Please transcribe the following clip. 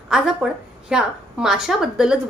आज आपण ह्या माशाबद्दलच.